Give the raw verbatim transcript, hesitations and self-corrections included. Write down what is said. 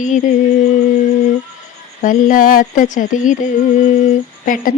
ഇത് വല്ലാത്ത ചതിയത്. പെട്ടെന്ന്.